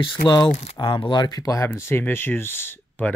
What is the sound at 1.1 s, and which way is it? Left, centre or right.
Speech, left.